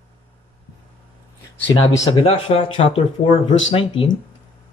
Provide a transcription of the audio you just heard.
Sinabi sa Galatia chapter 4 verse 19,